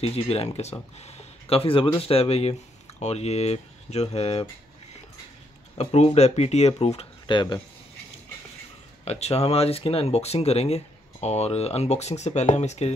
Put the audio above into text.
3 GB RAM के साथ। काफ़ी ज़बरदस्त टैब है ये, और ये जो है अप्रूव्ड है, PTA approved tab है। अच्छा, हम आज इसकी ना अनबॉक्सिंग करेंगे, और अनबॉक्सिंग से पहले हम इसके